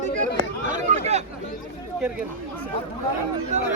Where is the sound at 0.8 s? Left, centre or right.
Right.